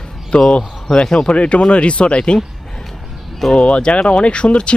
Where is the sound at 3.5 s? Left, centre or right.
Left.